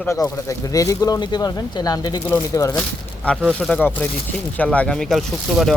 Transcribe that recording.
টাকা অফারে থাকবে। রেডিগুলোও নিতে পারবেন, চাইলে আনরেডিগুলোও নিতে পারবেন। 1800 টাকা অফারে দিচ্ছি ইনশাল্লাহ। আগামীকাল শুক্রবারে।